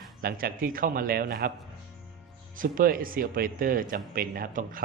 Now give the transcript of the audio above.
หลังจากที่เข้ามาแล้วนะครับ Super SC Operator จำเป็นนะครับต้องเข้า